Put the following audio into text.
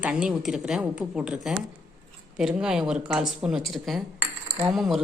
தண்ணி ஊற்றிருக்கிறேன், உப்பு போட்டிருக்கேன், பெருங்காயம் ஒரு 1/4 ஸ்பூன் வச்சுருக்கேன், ஓமம் ஒரு